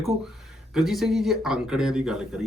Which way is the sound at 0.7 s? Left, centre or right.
Centre.